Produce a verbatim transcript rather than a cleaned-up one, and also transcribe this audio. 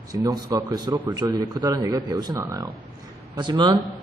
진동수가 클수록 굴절률이 크다는 얘기를 배우진 않아요. 하지만.